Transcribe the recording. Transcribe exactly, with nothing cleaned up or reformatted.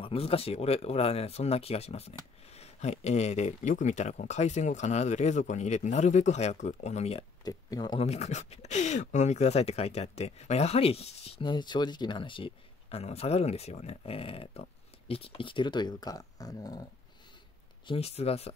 が難しい。俺、俺はね、そんな気がしますね。はい。えー、で、よく見たら、この開栓後必ず冷蔵庫に入れて、なるべく早くお飲みやって、お飲みく、お飲みくださいって書いてあって、まあ、やはり、ね、正直な話、あの、下がるんですよね。えーと、生き、生きてるというか、あの、品質がさ、